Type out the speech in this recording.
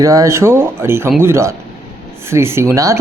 રહ્યા છો અડીખમ ગુજરાત. શ્રી શિવનાથ.